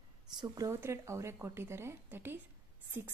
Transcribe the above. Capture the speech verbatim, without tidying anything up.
So growth rate ಅವರೇ ಕೊಟ್ಟಿದ್ದಾರೆ, that is six.